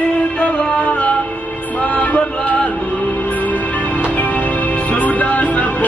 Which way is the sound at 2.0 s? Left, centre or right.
Left.